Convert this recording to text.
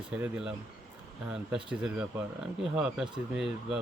ছেড়ে দিলাম, হ্যাঁ প্রেস্টিজের ব্যাপার। আমি কি হ্যাঁ প্রেস্টিজ নিয়ে বা।